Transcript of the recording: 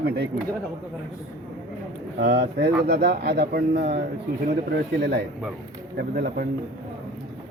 Minute, एक minute. Syed दादा, आज आपण शिवसेनेमध्ये प्रवेश केलेला आहे. बरोबर. त्याबद्दल आपण.